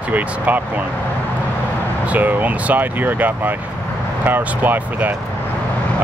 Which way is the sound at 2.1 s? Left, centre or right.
Right.